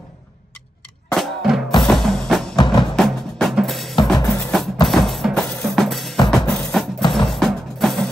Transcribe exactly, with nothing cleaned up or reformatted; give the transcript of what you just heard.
(no speech)